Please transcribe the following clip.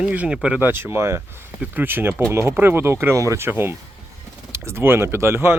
Ніжені передачі, має підключення повного приводу окремим рычагом, здвоєна педаль гальм.